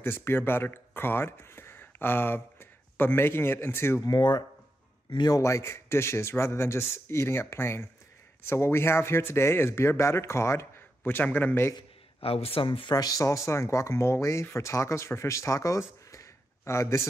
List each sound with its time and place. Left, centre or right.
0.0 s speech: left
4.0 s speech: left
5.4 s a man's voice: left
11.1 s a man's voice: left
12.9 s speech: left